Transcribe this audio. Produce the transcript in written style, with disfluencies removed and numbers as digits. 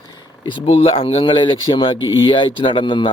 Hezbollah അംഗങ്ങളെ ലക്ഷ്യമാക്കി ഈയാഴ്ച നടന്ന